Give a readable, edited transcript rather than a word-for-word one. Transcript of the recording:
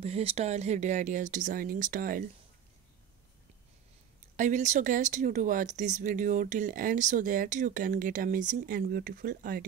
Hairstyle, hair ideas, designing style. I will suggest you to watch this video till end so that you can get amazing and beautiful ideas.